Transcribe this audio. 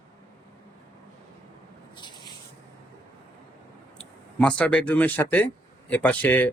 Master বেডরুমের সাথে এপাশে।